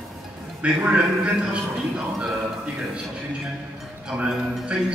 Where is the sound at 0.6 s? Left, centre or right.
Right.